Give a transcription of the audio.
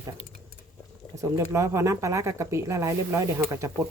ผสมเรียบร้อย พอน้ำปลาร้ากับกะปิละลายเรียบร้อย เดี๋ยวเฮาก็จะปด